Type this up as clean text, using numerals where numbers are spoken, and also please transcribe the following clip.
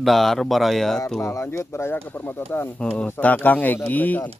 Dar baraya tuh. Nah, lanjut baraya ke permototan. Heeh, tah Kang Egi.